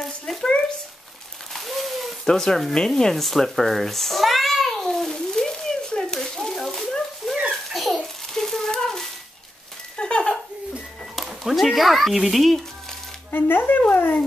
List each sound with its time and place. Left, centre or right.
0.3 s stir: centre
1.5 s hoot: centre
2.2 s speech: centre
2.9 s babbling: centre
7.2 s a sound: centre
7.7 s a sound: centre
8.8 s dog: centre
9.9 s a sound: left
11.4 s speech: centre
13.3 s speech: left